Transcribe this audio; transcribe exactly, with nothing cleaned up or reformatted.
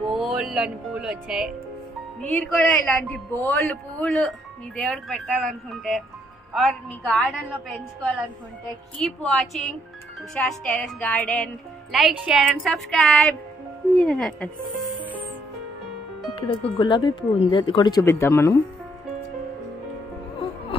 బోళ్ళు అని పూలు వచ్చాయి. మీరు కూడా ఇలాంటి బోళ్ళు పువ్వులు మీ దేవుడికి పెట్టాలనుకుంటే ఆర్ మీ గార్డెన్లో పెంచుకోవాలనుకుంటే keep watching Usha's Terrace Garden. Like, share and subscribe. Yes. ఇక్కడ ఒక గులాబీ పువ్వు ఉంది, అది కూడా చూపిద్దాం మనం.